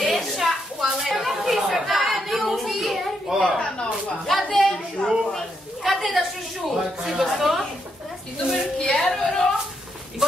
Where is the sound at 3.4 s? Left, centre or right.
Left.